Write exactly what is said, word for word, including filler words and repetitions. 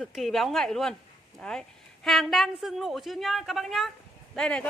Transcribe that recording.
Cực kỳ béo ngậy luôn. Đấy, hàng đang sưng nụ chứ nhá các bác nhá. Đây này.